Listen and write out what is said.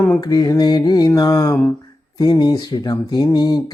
কৃষ্ণেরই নাম, তিনি শ্রীরাম তিনি।